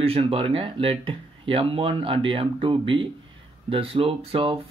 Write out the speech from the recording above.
Solution பாருங்க. Let m1 and m2 be the slopes of